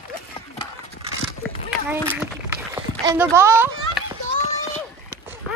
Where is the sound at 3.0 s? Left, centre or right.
Centre.